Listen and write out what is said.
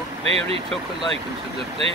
Mary took a liking to the